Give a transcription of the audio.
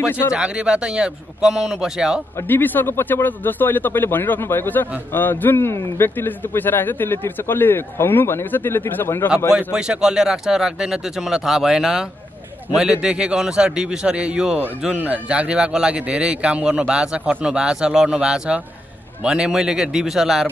पछि झाँक्रीबा त यहाँ कमाउनु बस्या हो। डिबी सरको पक्षबाट जस्तो अहिले तपाईँले भनिराख्नु भएको छ, जुन व्यक्तिले चाहिँ त्यो पैसा राखेको छ त्यसले तिर्छ, कसले खुवाउनु भनेको छ त्यसले तिर्छ भनिराख्नु भएको छ। पैसा कसले राख्छ राख्दैन त्यो चाहिँ मलाई थाहा भएन। मैले देखेको अनुसार डिबी सर यो जुन झाँक्रीबाको लागि धेरै काम गर्नु भएको छ, खट्नु भएको छ, लड्नु भएको छ भने मैले के डिबी सरलाई आएर।